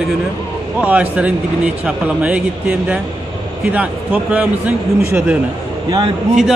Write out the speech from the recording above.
Günü o ağaçların dibini çapalamaya gittiğimde fidan toprağımızın yumuşadığını, Yani bu fidan.